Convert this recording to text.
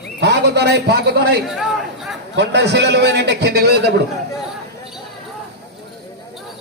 పాకుతున్నాయి పాకుతున్నాయి. కొండ శిలలు పోయినంటే కిందికి పోయేటప్పుడు.